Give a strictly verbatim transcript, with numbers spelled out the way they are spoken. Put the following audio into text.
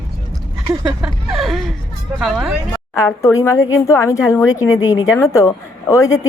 খাওয়া। আর তরিমাকে কিন্তু আমি ঝালমুড়ি কিনে দিইনি, জানো তো, ওই যে।